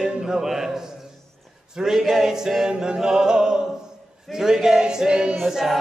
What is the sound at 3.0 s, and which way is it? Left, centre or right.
Speech, centre.